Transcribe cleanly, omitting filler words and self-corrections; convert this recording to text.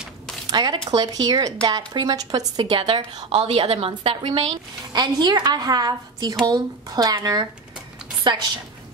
I got a clip here that pretty much puts together all the other months that remain. And here I have the home planner section.